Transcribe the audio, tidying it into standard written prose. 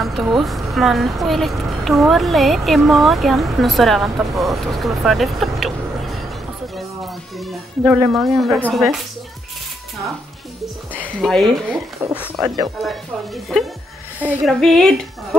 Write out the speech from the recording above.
Hente henne, men hun er litt dårlig i magen. Nå står jeg og venter på at hun skal være ferdig på do. Og så dårlig i magen, Sofie. Nei. Uff, da. Jeg er gravid!